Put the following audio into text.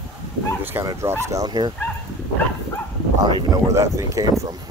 He just kind of drops down here. I don't even know where that thing came from.